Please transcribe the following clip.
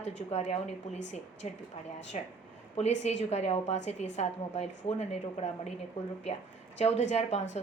જુગારીયાઓને પોલીસે ઝડપી પાડ્યા છે. પોલીસે જુગારીયાઓ પાસેથી 7 મોબાઈલ ફોન અને રોકડા મળીને કુલ રૂપિયા 14,500.